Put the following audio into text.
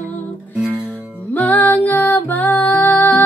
Mga